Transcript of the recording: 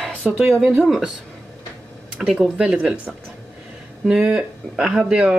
Så då gör vi en hummus. Det går väldigt, väldigt snabbt. Nu hade jag